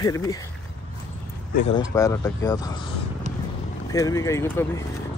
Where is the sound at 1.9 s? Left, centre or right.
Centre.